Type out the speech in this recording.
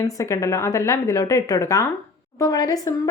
ഒക്കെ ഉണ്ടല്ലോ, അതെല്ലാം ഇതിലോട്ട് ഇട്ട് കൊടുക്കാം. അപ്പോൾ വളരെ സിമ്പിൾ.